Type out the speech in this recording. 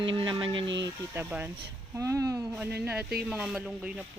Naman yun ni Tita Vance. Oh, ano na, ito yung mga malunggay na.